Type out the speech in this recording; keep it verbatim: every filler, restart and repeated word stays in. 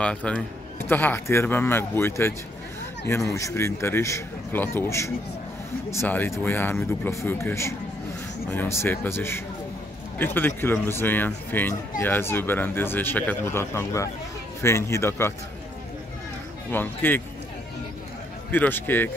Váltani. Itt a háttérben megbújt egy ilyen új Sprinter is, platós szállítójármű, dupla fülkés. Nagyon szép ez is. Itt pedig különböző ilyen fényjelző berendezéseket mutatnak be, fényhidakat. Van kék, piros-kék,